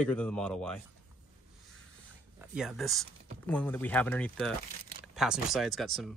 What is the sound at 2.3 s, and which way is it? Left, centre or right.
Speech, centre.